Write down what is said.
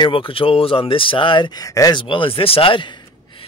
Wheel controls on this side as well as this side.